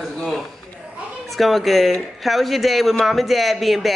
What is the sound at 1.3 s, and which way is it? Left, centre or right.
A man's voice, centre.